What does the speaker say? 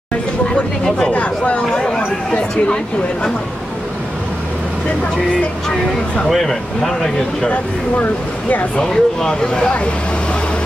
I said, well, what do you mean by that? Well, I don't want to get into it. I'm like, then don't say Wait a minute, how did I get in charge of you? Yes. Don't hold on to that. Right.